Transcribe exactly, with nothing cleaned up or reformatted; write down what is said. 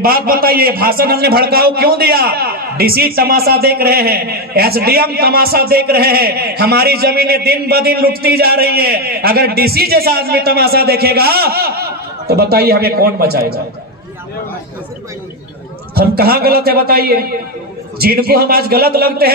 बात बताइए, भाषण हमने भड़काऊ क्यों दिया? डीसी तमाशा देख रहे हैं, एसडीएम तमाशा देख रहे हैं, हमारी जमीनें दिन ब दिन लुटती जा रही है। अगर डीसी जैसा आदमी तमाशा देखेगा तो बताइए हमें कौन बचाएगा? हम कहां गलत है बताइए? जिनको हम आज गलत लगते हैं।